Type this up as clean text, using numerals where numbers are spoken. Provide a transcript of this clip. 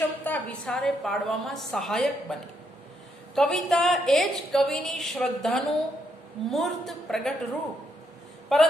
વિષમતા વિસારે પાડવામાં સહાયક બને. કવિતા એ જ કવિની શ્રદ્ધાનું મૂર્ત પ્રગટ રૂપ. પરંતુ